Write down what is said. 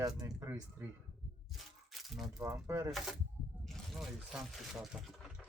Зарядний пристрій на 2 ампери. Ну і сам секатор.